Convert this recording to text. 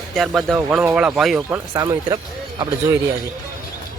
ત્યારબાદ વણવાવાળા ભાઈઓ પણ સામેની તરફ આપણે જોઈ રહ્યા છીએ.